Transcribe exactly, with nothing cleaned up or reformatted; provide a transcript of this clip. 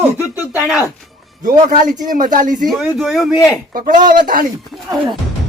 કીધું જ તું તાણા. જોવો ખાલી ચીવી મજા લીસી. જોયું જોયું મેં. પકડો હવે તાણી.